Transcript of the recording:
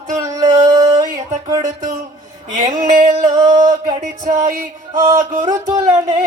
గుర్తుల్లో ఎత కొడుతూ ఎన్నేళ్ళో గడిచాయి ఆ గురుతులనే.